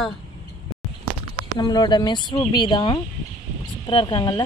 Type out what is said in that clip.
நம்மளோட miss Ruby தான் சூப்பராக இருக்காங்கல்ல.